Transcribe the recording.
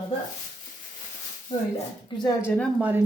Da böyle güzelce marine.